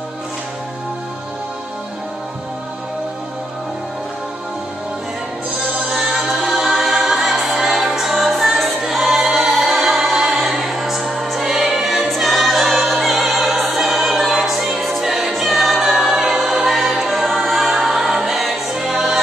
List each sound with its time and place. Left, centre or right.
5.9 s music: centre
16.1 s choir: centre